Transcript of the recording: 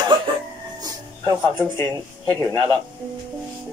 เพิ่มความชุ่มชื้นให้ผิวหน้าบ้าง